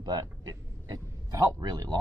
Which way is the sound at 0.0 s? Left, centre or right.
Right.